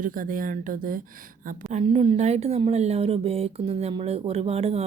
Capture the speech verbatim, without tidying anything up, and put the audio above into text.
ഒരു കഥയാണ് കേട്ടോ ഇത്. അപ്പോൾ കണ്ണുണ്ടായിട്ട് നമ്മളെല്ലാവരും ഉപയോഗിക്കുന്നത് നമ്മൾ ഒരുപാട്.